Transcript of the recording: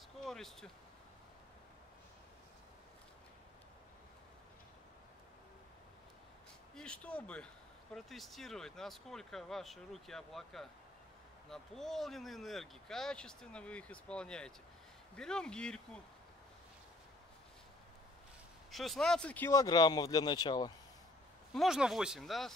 Скоростью. И чтобы протестировать, насколько ваши руки облака наполнены энергией, качественно вы их исполняете, берем гирьку. 16 килограммов для начала. Можно 8, да?